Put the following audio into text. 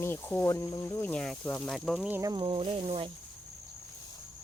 นี่โคนมึงดูหญ้าถั่วมัดบ่มีน้ำหมูเลยหน่วย